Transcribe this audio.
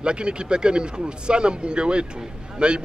Lakini kipekee nimshukuru sana mbunge wetu naibu.